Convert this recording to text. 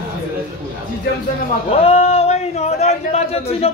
Oh, waino, uda ndibate Tino.